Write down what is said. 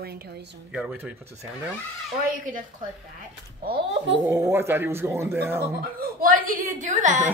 Wait until he's done. You got to wait till he puts his hand down? Or you could just click that. Oh! Oh, I thought he was going down. Why did you do that?